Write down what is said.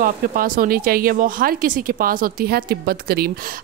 आपके पास होनी चाहिए, वो हर किसी के पास होती है तिब्बत क्रीम।